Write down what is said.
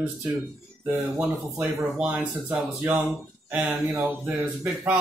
To the wonderful flavor of wine since I was young. And, you know, there's a big problem.